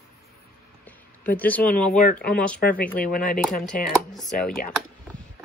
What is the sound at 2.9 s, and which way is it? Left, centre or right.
Speech, left.